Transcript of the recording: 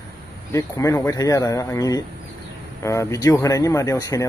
बे कमेन्ट हरबाय थायो आरो आंनि भिडिअ होनायनि मादायाव चेनेल।